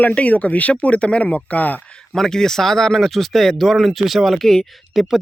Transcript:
అంటే ఇది ఒక విషపూరితమైన మొక్క. మనకి ఇది సాధారణంగా చూస్తే దూరం నుంచి చూసే వాళ్ళకి తిప్ప.